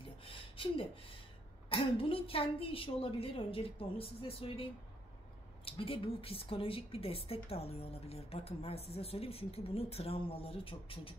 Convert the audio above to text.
Şimdi bunun kendi işi olabilir. Öncelikle onu size söyleyeyim. Bir de bu psikolojik bir destek de alıyor olabilir. Bakın ben size söyleyeyim, çünkü bunun travmaları çok çocuk.